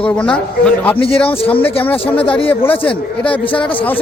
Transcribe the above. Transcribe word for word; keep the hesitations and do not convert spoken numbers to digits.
করবো না। আপনি যেরকম সামনে ক্যামেরার সামনে দাঁড়িয়ে বলেছেন, এটা বিশাল একটা সাহস।